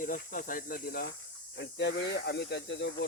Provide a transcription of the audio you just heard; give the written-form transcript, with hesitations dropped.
रस्ता साईडला दिला आणि त्यावेळी आम्ही त्यांच्याजवळ.